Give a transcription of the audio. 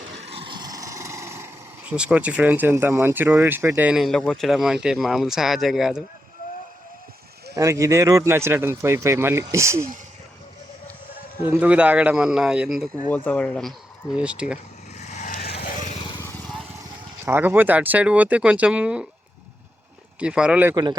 చూసుకోవచ్చు ఫ్రెండ్స్, ఎంత మంచి రోడ్ విడిచిపెట్టి అయినా ఇంట్లోకి వచ్చడం అంటే మామూలు సహజం కాదు. ఆయనకి ఇదే రూట్ నచ్చినట్టుంది. పోయి పోయి మళ్ళీ ఎందుకు తాగడం అన్నా, ఎందుకు బోల్తా పడడం వేస్ట్గా. కాకపోతే అటు సైడ్ పోతే కొంచెం పర్వాలేకుండా.